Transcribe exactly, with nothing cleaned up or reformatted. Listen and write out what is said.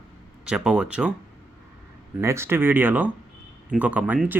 చెప్పవచ్చు. నెక్స్ట్ వీడియోలో ఇంకొక మంచి.